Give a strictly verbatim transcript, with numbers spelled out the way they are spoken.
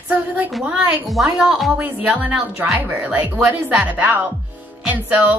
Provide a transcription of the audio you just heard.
So I'd be like, why, why y'all always yelling out driver? Like, what is that about? And so